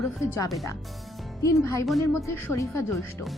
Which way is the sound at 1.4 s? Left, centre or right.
Left.